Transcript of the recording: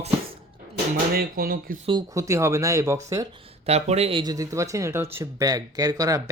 মানে কোনো কিছু ক্ষতি হবে না এই বক্সের। তারপরে এই যে দেখতে পাচ্ছেন, এটা হচ্ছে ব্যাগ, ক্যারি করা।